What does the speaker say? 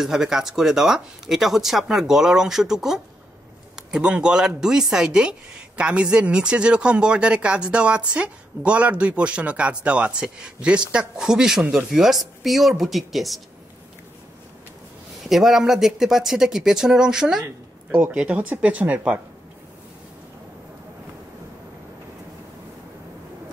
ভাবে কাজ করে দেওয়া। এটা হচ্ছে আপনার গলার অংশটুকু এবং গলার দুই সাইডে কামিজের নিচে যেরকম বর্ডারে কাজ দেওয়া আছে, গলার দুই পোর্শনও কাজ দেওয়া আছে। ড্রেসটা খুবই সুন্দর viewers, pure boutique test. এবার আমরা দেখতে পাচ্ছি এটা কি পেছনের অংশ না? ওকে, এটা হচ্ছে পেছনের পার্ট।